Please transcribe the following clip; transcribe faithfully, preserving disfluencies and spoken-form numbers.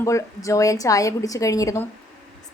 Joel ചായ കുടിച്ചു കഴിഞ്ഞിരുന്നു.